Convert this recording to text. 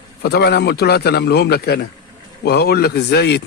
فطبعا أنا قلت له هات أنا املهم لك أنا وهقول لك إزاي.